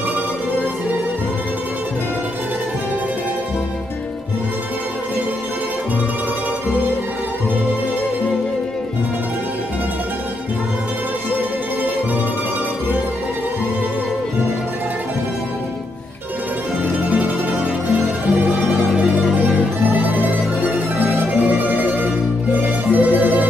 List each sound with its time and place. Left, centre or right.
17.0 s music: right
19.9 s music: right